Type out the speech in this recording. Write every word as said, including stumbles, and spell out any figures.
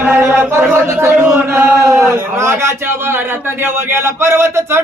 पर्वत चढून. रागाच्या भरात देव गेला पर्वत चढून.